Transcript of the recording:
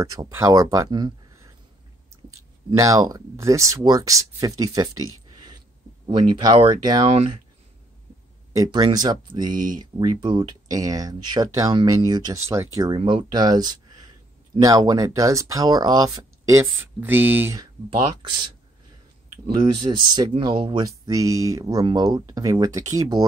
Virtual power button. Now, this works 50-50. When you power it down, it brings up the reboot and shutdown menu just like your remote does. Now, when it does power off, if the box loses signal with the remote, I mean with the keyboard,